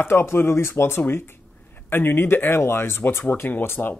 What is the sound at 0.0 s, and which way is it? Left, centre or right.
Speech, left.